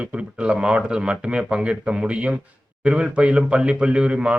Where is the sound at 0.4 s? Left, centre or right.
Centre.